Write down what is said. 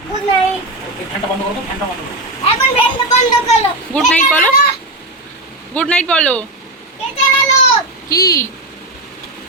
Good night. ফ্যানটা বন্ধ করো তো, ফ্যানটা বন্ধ করো। এখন ফ্যানটা বন্ধ করো। গুড নাইট বলো, গুড নাইট বলো। কে চালালো? কি?